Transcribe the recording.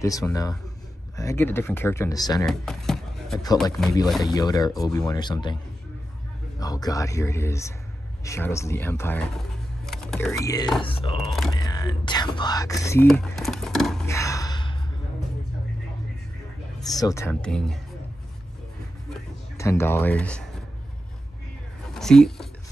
This one though, I'd get a different character in the center. I'd put like maybe like a Yoda or Obi-Wan or something. Oh God, here it is. Shadows of the Empire. There he is. Oh man, 10 bucks. See? It's so tempting. $10. See,